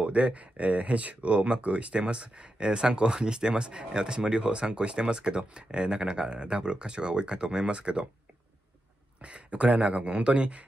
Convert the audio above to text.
で、編集をうまくしてます。参考にしてます。私も劉邦参考してますけど、なかなかダブル箇所が多いかと思いますけど、ウクライナが本当に、